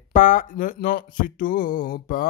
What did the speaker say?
Pas, non, surtout pas.